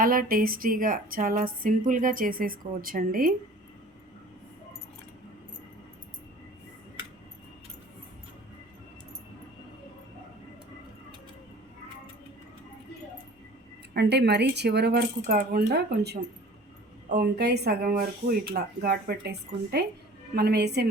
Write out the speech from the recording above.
చాలా టేస్టీగా చాలా సింపుల్గా చేసేసుకోవచ్చండి. అంటే మరీ చివరి వరకు కాకుండా కొంచెం వంకాయ సగం వరకు ఇట్లా ఘాటు పెట్టేసుకుంటే మనం వేసే.